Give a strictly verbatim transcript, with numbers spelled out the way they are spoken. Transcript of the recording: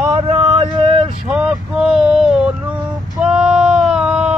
হারায়ে সকল।